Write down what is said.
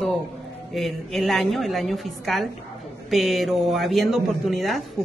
El año fiscal, pero habiendo oportunidad,